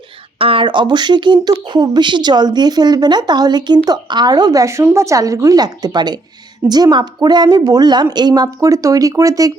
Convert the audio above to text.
আর অবশ্যই কিন্তু খুব বেশি জল দিয়ে ফেলবে না, তাহলে কিন্তু আরও বেসন বা চালের গুঁড়ি লাগতে পারে। যে মাপ করে আমি বললাম এই মাপ করে তৈরি করে দেখবে।